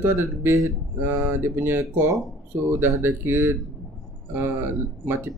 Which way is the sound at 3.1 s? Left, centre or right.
Right.